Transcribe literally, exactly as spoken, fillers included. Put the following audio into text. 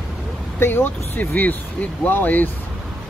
Tem outro serviço igual a esse.